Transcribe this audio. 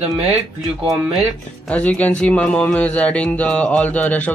The milk, lukewarm milk. As you can see, my mom is adding all the rest of